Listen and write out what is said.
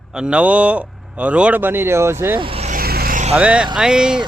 નવો રોડ બની રહ્યો છે. હવે અહીં.